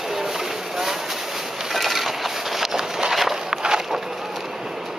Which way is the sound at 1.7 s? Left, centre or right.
Centre.